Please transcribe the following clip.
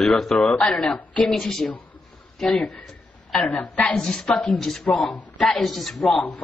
Are you about to throw up? I don't know. Give me tissue. Down here. I don't know. That is just fucking just wrong. That is just wrong.